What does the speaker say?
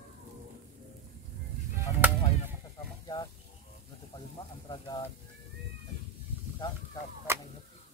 Anu ayeuna mah sasama jas, nu teu payun mah antragan. Kita.